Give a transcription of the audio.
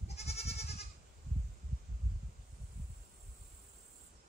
(no speech)